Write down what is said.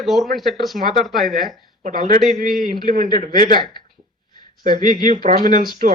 Government sectors ಮಾತಾಡ್ತಾ ಇದೆ, but already we implemented way back. So we give prominence to.